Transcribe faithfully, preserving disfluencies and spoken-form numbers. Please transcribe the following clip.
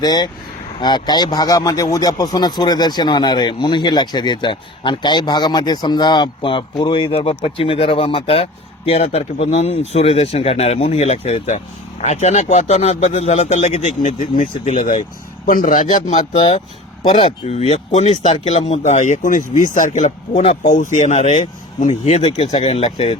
अं, काही भागामध्ये उद्यापासूनच सूर्यदर्शन होणार आहे, म्हणून हे लक्षात घ्यायचं आहे. आणि काही भागामध्ये समजा प- पूर्व विदर्भ, पश्चिम विदर्भ मात्र तेरा तारखेपासून सूर्यदर्शन करणार आहे, म्हणून हे लक्षात घ्यायचं आहे. अचानक वातावरणात बदल झाला तर लगेच एक मेसेज दिला जाईल. पण राज्यात मात्र परत एकोणीस तारखेला मुद्दा- एकोणीस वीस तारखेला पुन्हा पाऊस येणार आहे, म्हणून हे देखील सगळ्यांनी लक्षात घ्यायचं.